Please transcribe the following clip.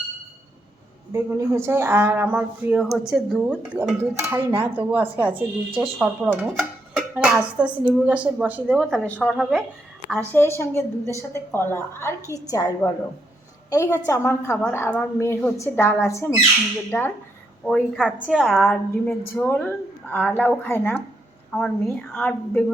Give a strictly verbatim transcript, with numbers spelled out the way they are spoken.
বেগুনি হয়েছে। আর আমার প্রিয় হচ্ছে দুধ। আমি দুধ খাই না, তবু আজকে আছে দুধ চা সর পড়াবো, মানে আস্তে আস্তে নিম্বু গাছে বসিয়ে দেবো, তাহলে সর হবে। আর সেই সঙ্গে দুধের সাথে কলা, আর কি চাই বলো। এই হচ্ছে আমার খাবার। আমার মেয়ের হচ্ছে ডাল আছে, মুগের ডাল ওই খাচ্ছে, আর ডিমের ঝোল, আর লাউ খায় না আমার মেয়ে, আর বেগুন।